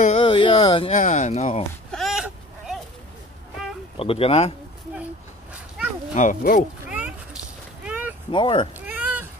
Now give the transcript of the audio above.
Oh, yan, yan. Oh. Pagod ka na? Oh, go. More.